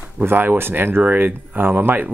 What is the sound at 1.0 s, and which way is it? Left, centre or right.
Speech, right.